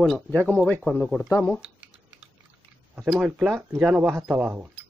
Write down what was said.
Bueno, ya como veis, cuando cortamos, hacemos el clac, ya no baja hasta abajo.